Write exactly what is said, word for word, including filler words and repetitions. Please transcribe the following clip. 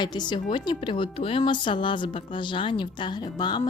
Сьогодні приготуємо салат з баклажанів та грибами.